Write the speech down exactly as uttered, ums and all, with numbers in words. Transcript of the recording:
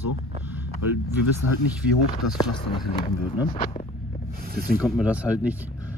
So, weil wir wissen halt nicht, wie hoch das Pflaster nachher liegen wird, ne? Deswegen konnten wir das halt nicht.